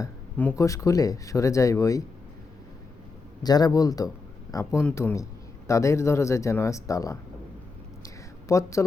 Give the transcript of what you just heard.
মুখোশ খুলে সরে যায় বই। যারা বলতো আপন তুমি, তাদের দরজায় যেন আজ তালা। পথ চলা।